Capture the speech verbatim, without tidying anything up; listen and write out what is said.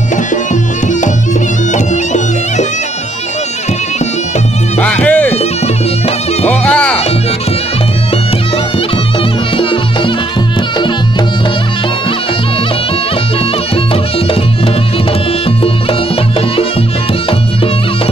A E O A.